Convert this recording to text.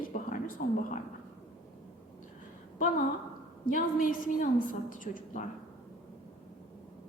İlkbahar mı, sonbahar mı? Bana yaz mevsimini anımsattı çocuklar.